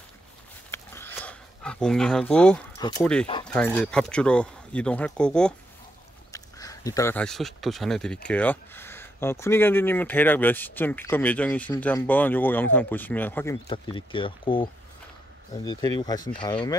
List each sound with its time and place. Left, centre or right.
0.7 s a sound: centre
3.0 s speech: centre
13.7 s speech: centre